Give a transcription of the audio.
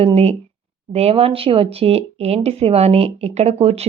దేవాన్షి వచ్చి, ఏంటి శివాని ఇక్కడ కూర్చున్నావు?